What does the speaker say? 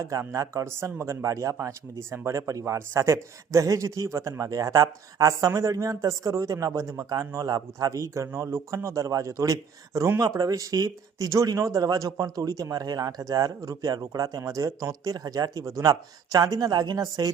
ગામના કરસન મગન બારિયા 5મી ડિસેમ્બરે પરિવાર સાથે દહેજથી વતનમાં ગયા હતા. આ સમય દરમિયાન તસ્કરોએ તેમના બંધ મકાનનો લાભ ઉઠાવી ઘરનો લોખંડનો દરવાજો તોડી રૂમમાં પ્રવેશી તિજોરીનો દરવાજો પણ તોડી તેમાં રહેલ 8,000 રૂપિયા રોકડા તેમજ 73,000થી વધુના ચાંદીના દાગીના સહિત.